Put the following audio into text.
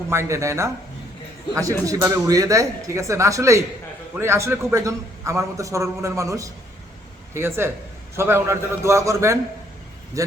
মাইন্ডে নেয় না, হাসি খুশিভাবে উড়িয়ে দেয়, ঠিক আছে না? আসলেই উনি আসলে খুব একজন আমার মতো সরল মনের মানুষ, ঠিক আছে? সবাই ওনার জন্য দোয়া করবেন।